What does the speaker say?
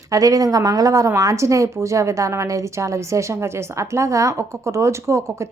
అదేవిధంగా మంగళవారం ఆంజనేయ పూజా విధానం అనేది చాలా విశేషంగా చేస్తాం. అట్లాగా ఒక్కొక్క రోజుకు ఒక్కొక్క.